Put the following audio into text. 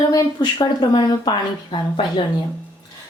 દરમિયાન પુષ્કળ પ્રમાણમાં પાણી પીવાનું પહેલો નિયમ.